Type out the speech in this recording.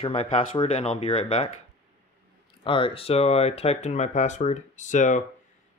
Enter my password and I'll be right back. Alright, so I typed in my password. So